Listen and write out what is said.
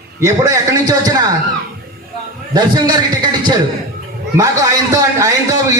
ఎప్పుడో ఎక్కడి నుంచి వచ్చిన దర్శన్ గారికి టికెట్ ఇచ్చారు. మాకు ఆయనతో.